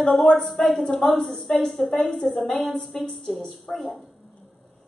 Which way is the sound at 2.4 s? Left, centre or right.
Centre.